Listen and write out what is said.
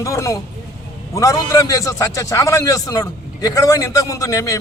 ఇందూరును పునరుద్ధరం చేసి సస్యశ్యామలం చేస్తున్నాడు. ఎక్కడ పోయిన ఇంతకుముందు.